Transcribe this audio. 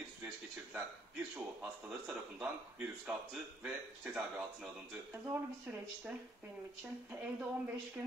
Süreç geçirdiler. Birçoğu hastaları tarafından virüs kaptı ve tedavi altına alındı. Zorlu bir süreçti benim için. Evde 15 gün.